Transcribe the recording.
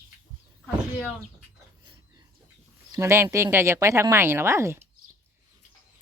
ข้าวเดียว มาแรงเตียงก็อยากไปทางใหม่แล้ววะเฮ้ย